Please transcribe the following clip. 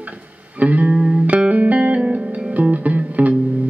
(no speech)